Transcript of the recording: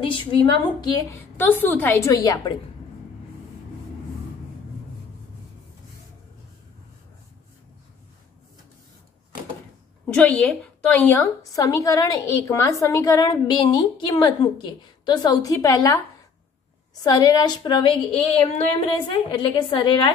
સદિશ વીમાં મૂકીએ તો શું થાય જોઈએ આપણે. જોઈએ તો અહીંયા સમીકરણ 1માં સમીકરણ 2ની કિંમત મૂકીએ તો સૌથી પહેલા સરેરાશ પ્રવેગ એ એમનો એમ રહેશે, એટલે કે સરેરાશ.